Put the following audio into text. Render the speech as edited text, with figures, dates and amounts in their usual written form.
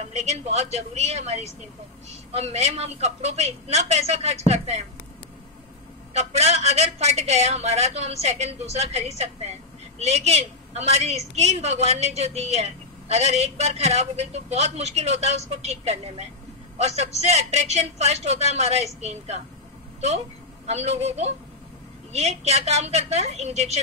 लेकिन बहुत जरूरी है हमारी स्किन को। और मैम हम कपड़ों पे इतना पैसा खर्च करते हैं, कपड़ा अगर फट गया हमारा तो हम सेकंड दूसरा खरीद सकते हैं, लेकिन हमारी स्किन भगवान ने जो दी है अगर एक बार खराब हो गई तो बहुत मुश्किल होता है उसको ठीक करने में। और सबसे अट्रैक्शन फर्स्ट होता है हमारा स्किन का। तो हम लोगों को ये क्या काम करता है, इंजेक्शन।